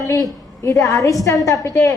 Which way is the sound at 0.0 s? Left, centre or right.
Left.